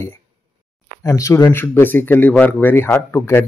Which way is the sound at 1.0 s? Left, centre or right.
Left.